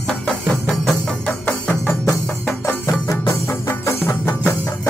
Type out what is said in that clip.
(no speech)